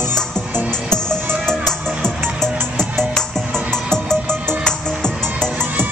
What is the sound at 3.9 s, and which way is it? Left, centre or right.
Music, centre.